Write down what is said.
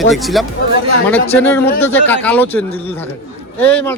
দেখছিলাম। মানে চেনের মধ্যে যে কালো চেন যেগুলো থাকে, এই মাল।